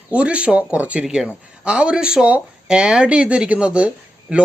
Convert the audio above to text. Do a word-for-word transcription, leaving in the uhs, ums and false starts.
ഒരു ഷോ കുറച്ചിരിക്കുകയാണ്. ആ ഒരു ഷോ ആഡ് ചെയ്തിരിക്കുന്നത്.